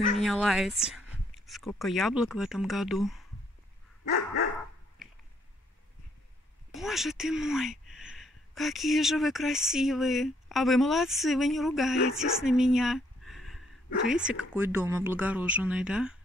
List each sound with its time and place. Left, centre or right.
0.2 s speech: centre
6.7 s speech: centre